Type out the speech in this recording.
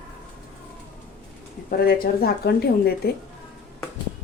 परत याच्यावर झाकण ठेवून देते.